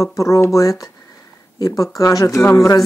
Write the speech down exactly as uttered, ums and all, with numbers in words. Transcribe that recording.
Попробует и покажет вам в